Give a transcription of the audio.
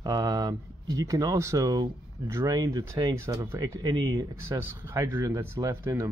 You can also drain the tanks out of any excess hydrogen that's left in them.